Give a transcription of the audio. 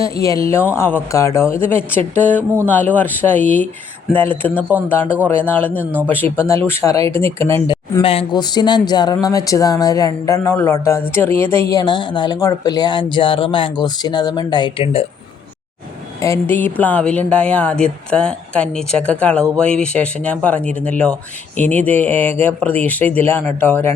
Yellow avocado ഇത് വെച്ചിട്ട് 3-4 വർഷമായി. നിലത്തുനിന്ന് പൊന്താണ്ട് കുറേ നാൾ നിന്നു. പക്ഷേ ഇപ്പം നല്ല ഉഷാറായിട്ട് നിൽക്കുന്നുണ്ട്. മാംഗോസ്റ്റിൻ 5-6 എണ്ണം വെച്ചതാണ്, 2 എണ്ണം ഉള്ളൂ കേട്ടോ. അത് ചെറിയ തൈയാണ്, എന്നാലും കുഴപ്പമില്ല. 5-6 മാംഗോസ്റ്റിൻ അതും ഉണ്ടായിട്ടുണ്ട്. എൻ്റെ ഈ പ്ലാവിലുണ്ടായ ആദ്യത്തെ കന്നിച്ചക്ക കളവ് പോയ വിശേഷം ഞാൻ പറഞ്ഞിരുന്നല്ലോ. ഇനി ഇത് ഏക പ്രതീക്ഷ ഇതിലാണ് കേട്ടോ.